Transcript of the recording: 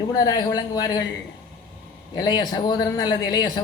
நிபுணராக விளங்குவார்கள். இளைய சகோதரன் அல்லது இளைய